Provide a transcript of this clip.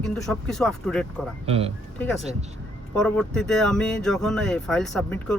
কিন্তু সব কিছু up to date করা, ঠিক আছে। পরবর্তীতে আমি যখন এই ফাইল সাবমিট করব।